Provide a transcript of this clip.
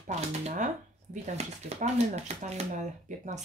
Panna. Witam wszystkie panny na czytaniu na 15.